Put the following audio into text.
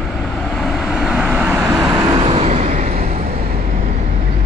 (no speech)